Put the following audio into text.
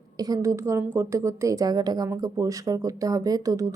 এখানে দুধ গরম করতে করতে এই জায়গাটাকে আমাকে পরিষ্কার করতে হবে। তো দুধ।